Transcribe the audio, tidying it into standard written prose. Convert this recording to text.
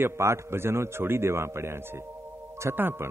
પાઠ ભજનો છોડી દેવા પડ્યા છે. છતાં પણ.